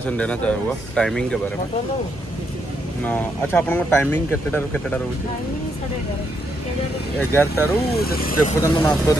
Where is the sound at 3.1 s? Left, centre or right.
Centre.